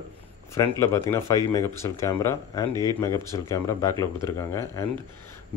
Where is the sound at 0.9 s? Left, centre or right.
Centre.